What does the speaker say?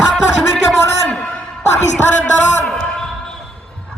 ছাত্র শিবিরকে বলেন পাকিস্তানের দালাল।